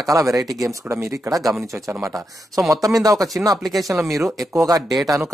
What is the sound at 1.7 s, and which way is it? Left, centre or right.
Speech, right.